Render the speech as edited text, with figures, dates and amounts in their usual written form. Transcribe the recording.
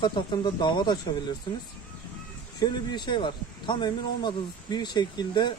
Avukat hakkında dava da açabilirsiniz. Şöyle bir şey var. Tam emin olmadığınız bir şekilde.